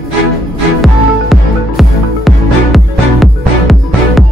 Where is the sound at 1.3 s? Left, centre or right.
Centre.